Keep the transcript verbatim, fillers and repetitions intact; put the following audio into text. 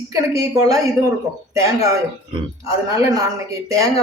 சிக்கனுக்கு ஈக்குவலாக இதுவும் இருக்கும், தேங்காயும். ம். அதனால நான் இன்னைக்கு தேங்காய்.